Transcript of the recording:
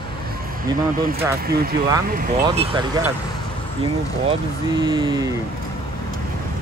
Me mandou um desafio de ir lá no Bob's, tá ligado? Ir no Bob's e...